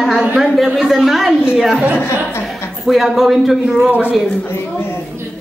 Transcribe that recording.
Husband, there is a man here. We are going to enroll him. Amen.